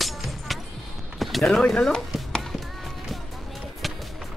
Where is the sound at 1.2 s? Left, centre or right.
Centre.